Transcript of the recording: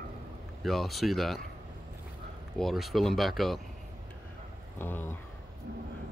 Y'all see that? Water's filling back up.